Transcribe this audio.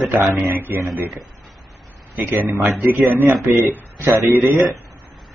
ටානිය කියන දෙක. ඒ කියන්නේ මජ්ජ කියන්නේ අපේ ශරීරය.